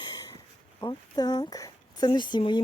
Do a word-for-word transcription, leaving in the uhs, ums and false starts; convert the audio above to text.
Отак. Це не всі мої.